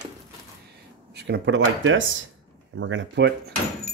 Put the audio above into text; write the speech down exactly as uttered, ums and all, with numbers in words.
Just gonna put it like this, and we're gonna put